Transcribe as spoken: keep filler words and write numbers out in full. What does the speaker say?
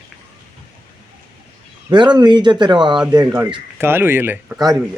വേറെ നീചത്തരമാണ് അദ്ദേഹം കാണിച്ചു. കാല് വയ്യല്ലേ? കാല് വയ്യ.